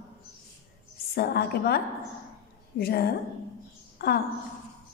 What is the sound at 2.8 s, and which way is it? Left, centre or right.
A woman's voice, left.